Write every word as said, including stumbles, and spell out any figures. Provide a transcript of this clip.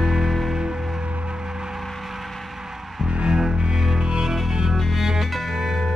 (no speech)